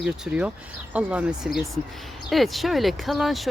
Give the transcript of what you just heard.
Götürüyor. Allah'ım esirgesin. Evet, şöyle kalan şöyle.